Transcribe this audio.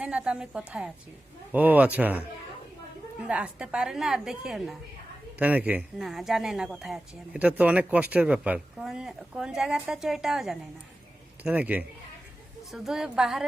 না তো আমি কোথায় আছি। ও আচ্ছা। কিন্তু আসতে পারে না আর দেখিও না। তাই নাকি? না, জানে না কোথায় আছি আমি। এটা তো অনেক কষ্টের ব্যাপার। কোন কোন জায়গাতে আছে ওইটাও জানে না। তাই নাকি? শুধু বাহারে।